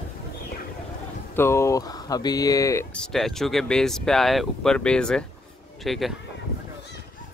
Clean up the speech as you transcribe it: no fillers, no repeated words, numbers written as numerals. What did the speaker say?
तो अभी ये स्टैचू के बेस पे आए, ऊपर बेस है, ठीक है।